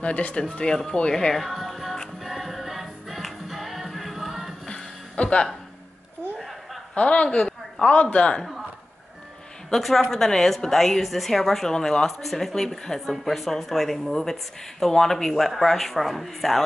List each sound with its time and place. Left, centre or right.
0.0 s speech: left
0.4 s speech: centre
1.3 s speech: centre
2.2 s music: centre
4.6 s music: centre
7.0 s a sound: left
7.9 s speech: left
9.7 s a woman's voice: centre